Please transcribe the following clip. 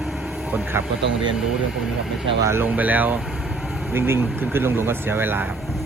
คนขับก็ต้องเรียนรู้เรื่องพวกนี้ครับไม่ใช่ว่าลงไปแล้ว วิ่งวิ่งขึ้นขึ้นลงลงก็เสียเวลาครับ